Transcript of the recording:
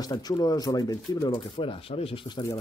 Están chulos o la Invencible o lo que fuera, ¿sabes? Esto estaría